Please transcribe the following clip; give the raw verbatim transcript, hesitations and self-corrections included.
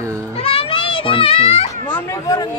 Punching.